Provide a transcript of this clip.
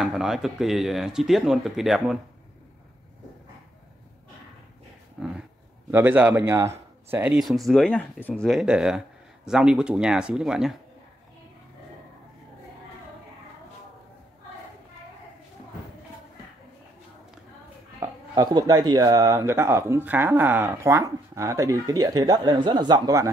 Phải nói cực kỳ chi tiết luôn, cực kỳ đẹp luôn. Rồi bây giờ mình sẽ đi xuống dưới nhá, đi xuống dưới để giao lưu với chủ nhà xíu nhé các bạn nhé. Ở khu vực đây thì người ta ở cũng khá là thoáng, tại vì cái địa thế đất ở đây nó rất là rộng các bạn này.